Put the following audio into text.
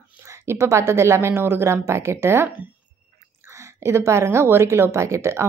இப்போ பார்த்தது எல்லாமே 100 கிராம் பாக்கெட்டு. இது பாருங்கள், 1 கிலோ பாக்கெட்டு.